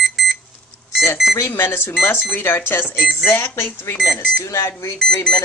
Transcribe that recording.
It's at 3 minutes. We must read our test exactly 3 minutes. Do not read 3 minutes.